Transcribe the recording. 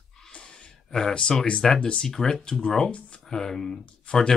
So is that the secret to growth? For the